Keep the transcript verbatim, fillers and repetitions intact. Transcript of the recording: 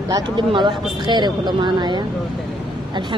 Laakiin dhib mal, wax kasta kheyr ay ku dhammaanayaan.